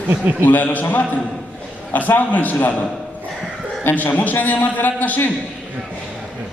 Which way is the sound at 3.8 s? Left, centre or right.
Left.